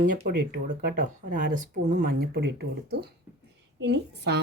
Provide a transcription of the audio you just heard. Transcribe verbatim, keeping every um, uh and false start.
മഞ്ഞപ്പൊടി ഇട്ട് കൊടുക്കാം കേട്ടോ. ഒരു അര സ്പൂണ് മഞ്ഞപ്പൊടി ഇട്ട് കൊടുത്തു. ഇനി സാ.